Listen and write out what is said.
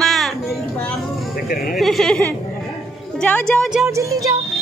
जाओ जाओ जाओ जल्दी जाओ।